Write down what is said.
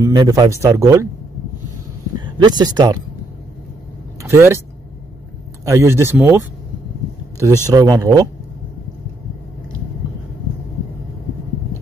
Maybe 5-star gold. Let's start. First, I use this move to destroy one row.